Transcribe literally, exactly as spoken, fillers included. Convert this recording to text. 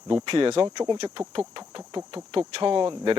높이에서 조금씩 톡톡톡톡톡톡톡 쳐 내려.